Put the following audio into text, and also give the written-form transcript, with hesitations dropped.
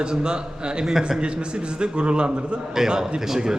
Aracında emeğimizin geçmesi bizi de gururlandırdı. O da dipnot. Eyvallah, teşekkür ederim.